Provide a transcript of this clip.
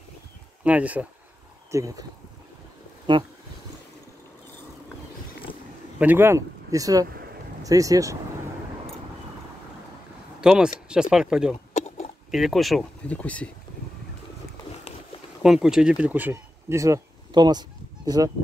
На, иди сюда. Тигрик. На. Бандюган, иди сюда. Садись, ешь. Томас, сейчас в парк пойдем. Перекушу. Перекуси. Вон куча, иди перекушай. Иди сюда. Томас, иди сюда.